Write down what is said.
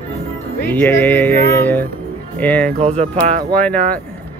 Yeah. And close the pot, why not?